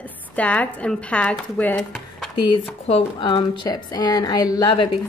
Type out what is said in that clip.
Stacked and packed with these quote chips, and I love it because